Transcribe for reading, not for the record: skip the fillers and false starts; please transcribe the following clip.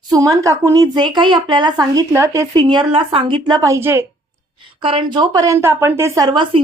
सुमन काकूनी जे काही आपल्याला सांगितलं ते सिनियरला सांगितलं पाहिजे, कारण जोपर्यंत आपण ते सर्व.